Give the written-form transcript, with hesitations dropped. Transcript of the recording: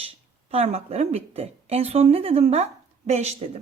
Parmaklarım bitti. En son ne dedim ben? 5 dedim.